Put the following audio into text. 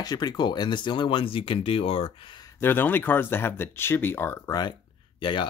Actually pretty cool. And it's the only ones you can do, or they're the only cards that have the chibi art, right? Yeah.